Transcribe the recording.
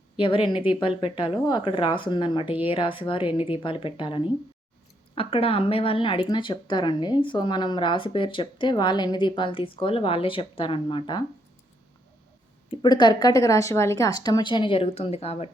ఎవరు ఎన్ని దీపాలు పెట్టాలో అక్కడ రాసి ఉందన్నమాట, ఏ రాశి వారు ఎన్ని దీపాలు పెట్టాలని. అక్కడ అమ్మే వాళ్ళని అడిగినా చెప్తారండి. సో మనం రాశి పేరు చెప్తే వాళ్ళు ఎన్ని దీపాలు తీసుకోవాలో వాళ్ళే చెప్తారనమాట. ఇప్పుడు కర్కాటక రాశి వాళ్ళకి అష్టమ శని జరుగుతుంది కాబట్టి.